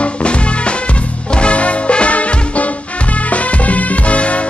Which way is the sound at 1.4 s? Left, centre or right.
Left.